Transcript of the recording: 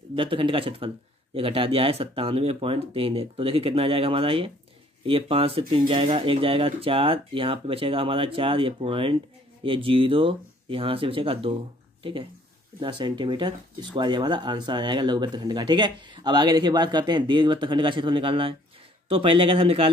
वृत्तखंड का क्षेत्रफल ये घटा दिया है 97.31। तो देखिए कितना आ जाएगा हमारा, ये 5 से 3 जाएगा, 1 जाएगा 4, यहाँ पे बचेगा हमारा 4, ये पॉइंट, ये 0, यहाँ से बचेगा 2, ठीक है, इतना सेंटीमीटर स्क्वायर ये हमारा आंसर आ जाएगा लघु वृत्तखंड का, ठीक है। अब आगे देखिए बात करते हैं दीर्घ वृत्तखंड का क्षेत्रफल निकालना है। तो पहले अगर हम निकाल।